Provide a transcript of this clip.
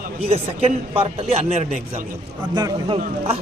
ಈಗ second ಪಾರ್ಟಲ್ಲಿ 12ನೇ exam ಇವತ್ತು.